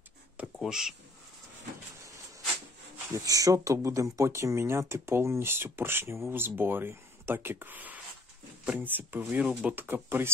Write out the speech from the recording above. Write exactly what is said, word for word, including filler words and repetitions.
Також, якщо, то будемо потім міняти повністю поршневу в зборі, так як, в принципі, выработка при.